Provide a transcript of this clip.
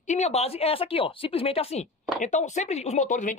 E minha base é essa aqui, ó, simplesmente assim. Então, sempre os motores vêm.